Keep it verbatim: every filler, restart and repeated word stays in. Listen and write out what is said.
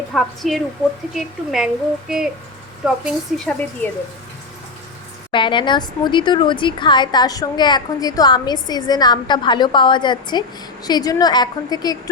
ভাবছি এর উপর থেকে একটু ম্যাঙ্গোকে টপিংস হিসাবে দিয়ে দেবো। ব্যানানা স্মুদি তো রোজই খায়, তার সঙ্গে এখন যেহেতু আমের সিজন, আমটা ভালো পাওয়া যাচ্ছে, সেই জন্য এখন থেকে একটু।